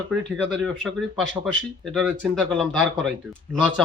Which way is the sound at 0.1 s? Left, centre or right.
Centre.